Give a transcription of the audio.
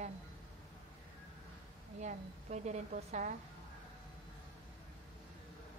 Ayan. Pwede rin po sa